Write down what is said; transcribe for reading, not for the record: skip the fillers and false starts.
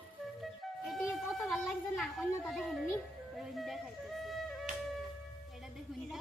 এটি অত ভালো লাগছে না, অন্যটা দেখেননি? রোহিন দেখাইতেছি। এটা দেখুন।